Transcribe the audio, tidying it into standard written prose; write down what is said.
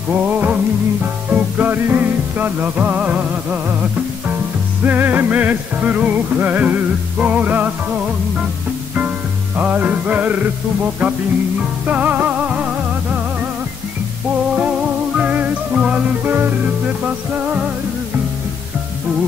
Con tu carita lavada se me estruja el corazón al ver tu boca pintada. Por eso al verte pasar.